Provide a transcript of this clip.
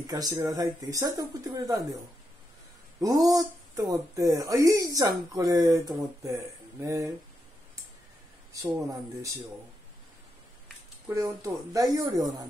行かしてくださいって、そうやって送ってくれたんだよ。うおーっと思って、あ、いいじゃんこれと思ってね。そうなんですよ。これ本当大容量なん